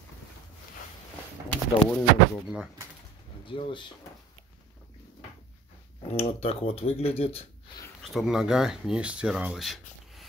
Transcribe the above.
Довольно удобно оделась. Вот так вот выглядит, чтобы нога не стиралась.